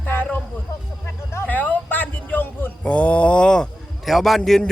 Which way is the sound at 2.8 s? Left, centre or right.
Left.